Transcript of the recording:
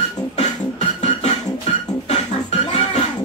Pastilan!